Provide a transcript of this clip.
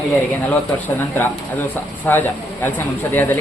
ಮಹಿಳೆಯರಿಗೆ 40 ವರ್ಷದ ನಂತರ ಅದು ಸಹಜ, ಕ್ಯಾಲ್ಸಿಯಂ ಅಂಶ ದೇಹದಲ್ಲಿ.